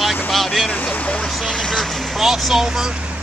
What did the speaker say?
Like about it is a four-cylinder, it's a crossover.